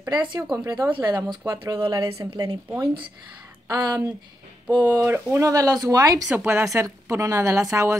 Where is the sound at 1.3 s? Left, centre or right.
Right.